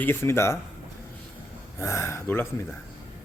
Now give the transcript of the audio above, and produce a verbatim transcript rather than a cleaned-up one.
보시겠습니다. 아, 놀랍습니다.